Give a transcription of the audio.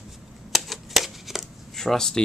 Trusty